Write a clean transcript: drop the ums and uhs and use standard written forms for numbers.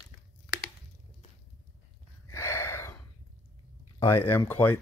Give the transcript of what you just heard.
I am quite